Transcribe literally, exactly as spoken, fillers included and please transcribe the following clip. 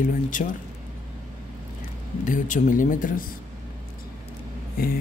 Hilo anchor de ocho milímetros. Eh,